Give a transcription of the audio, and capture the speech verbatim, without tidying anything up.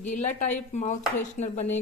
गीला type mouth freshener बनेगा।